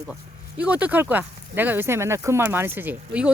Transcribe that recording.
이거 어떡할 거야? 내가 요새 맨날 그 말 많이 쓰지. 이거.